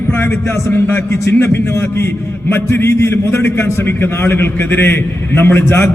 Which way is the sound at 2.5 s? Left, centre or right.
Left.